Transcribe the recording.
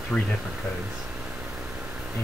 Three different codes.